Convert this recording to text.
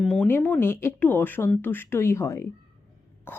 মনে মনে একটু অসন্তুষ্টই হয়।